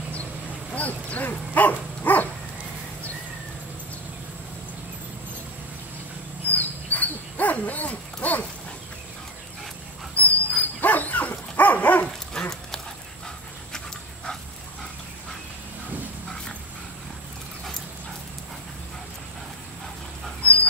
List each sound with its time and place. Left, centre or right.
0.7 s speech: left
6.5 s dog: left
10.1 s dog: left
12.4 s dog: centre